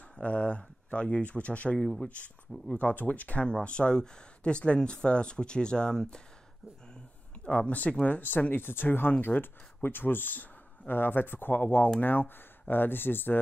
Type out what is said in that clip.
That I use, which I'll show you which regard to which camera. So this lens first, which is my Sigma 70-200, which was I've had for quite a while now. This is the